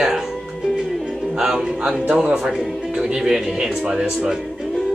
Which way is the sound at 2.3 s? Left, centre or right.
Centre.